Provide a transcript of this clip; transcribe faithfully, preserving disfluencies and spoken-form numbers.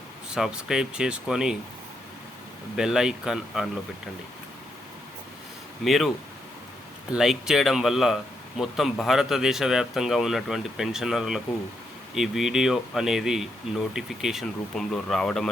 Subscribe చేసుకొని bell icon ఆన్లో పెట్టండి. మీరు లైక్ చేయడం వల్ల మొత్తం భారతదేశ వ్యాప్తంగా ఉన్నటువంటి పెన్షనర్లకు ఈ వీడియో అనేది నోటిఫికేషన్ రూపంలో రావడం.